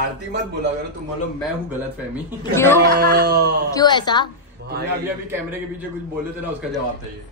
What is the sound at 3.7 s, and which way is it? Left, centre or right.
Speech, centre.